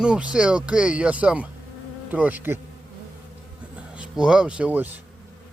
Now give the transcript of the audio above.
Ну, все окей, я сам трошки спугався, ось.